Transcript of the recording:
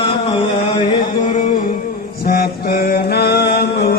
Waheguru Satnam.